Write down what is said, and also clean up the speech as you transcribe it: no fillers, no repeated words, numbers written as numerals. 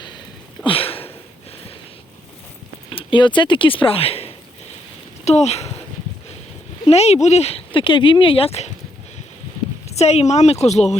І оце такі справи. То в неї буде таке вім'я, як цієї мами козлової.